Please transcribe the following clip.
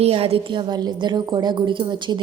ఆదిత్య వాళ్ళిద్దరూ కూడా గుడికి వచ్చి.